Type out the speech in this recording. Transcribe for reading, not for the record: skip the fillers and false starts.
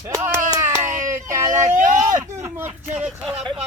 এই, কালা। দুর্মত ছেড়ে খারাপ।